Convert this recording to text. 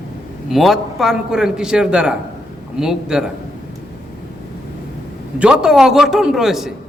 মদ পান করেন কিসের দ্বারা? মুখ দ্বারা। যত অঘটন রয়েছে।